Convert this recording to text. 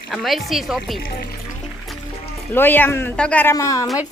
આ મરસી સોપી લોહી આમ તગારામાં.